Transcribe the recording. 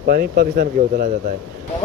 पानी पाकिस्तान की ओर चला जाता है।